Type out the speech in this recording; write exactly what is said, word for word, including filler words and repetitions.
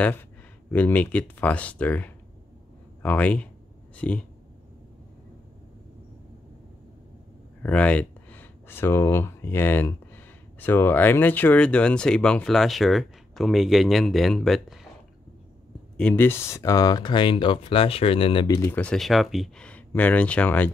Left will make it faster. Okay? See? Right. So, yan. So, I'm not sure doon sa ibang flasher kung may ganyan din, but in this uh, kind of flasher na nabili ko sa Shopee, meron siyang.